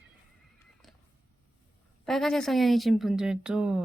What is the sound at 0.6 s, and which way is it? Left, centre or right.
Neigh, centre.